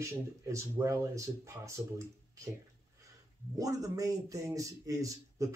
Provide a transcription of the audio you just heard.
As well as it possibly can. One of the main things is the